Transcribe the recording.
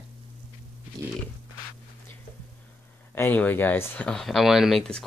Yeah. Anyway, guys, I wanted to make this